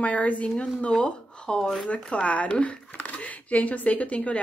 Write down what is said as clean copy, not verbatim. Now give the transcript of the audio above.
Maiorzinho no rosa, claro. Gente, eu sei que eu tenho que olhar.